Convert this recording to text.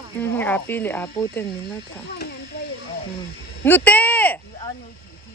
Api leh apu ten min lo thlah. Nute!